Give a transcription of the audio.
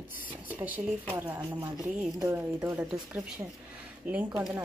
Specially for அந்த மாதிரி. இதோட டிஸ்கிரிப்ஷன் லிங்க் வந்து நான்.